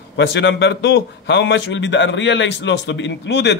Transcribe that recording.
Question number 2, how much will be the unrealized loss to be included